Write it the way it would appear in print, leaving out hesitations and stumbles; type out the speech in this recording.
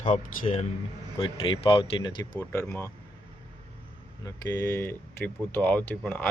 ઠપ છે એમ, કોઈ ટ્રીપ આવતી નથી પોટરમાં, કે ટ્રીપો તો આવતી પણ.